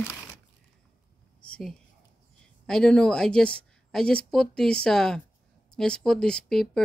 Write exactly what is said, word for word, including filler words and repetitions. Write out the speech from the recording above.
See, I don't know. I just I just put this uh just put this paper.